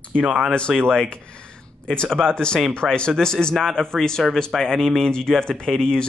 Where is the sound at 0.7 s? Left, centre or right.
Centre.